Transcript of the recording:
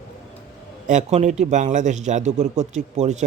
এখন এটি বাংলাদেশ জাদুঘর কর্তৃক পরিচালিত।